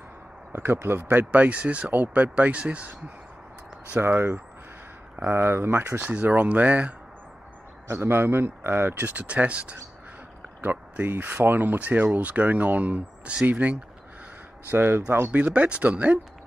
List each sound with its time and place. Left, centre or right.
0.5 s speech: right
4.0 s speech: right
5.9 s speech: right
7.9 s speech: right
10.6 s speech: right
14.7 s speech: right